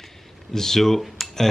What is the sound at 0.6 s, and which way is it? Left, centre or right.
Dishes, centre.